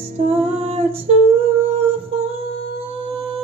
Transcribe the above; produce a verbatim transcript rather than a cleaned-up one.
Start to fall.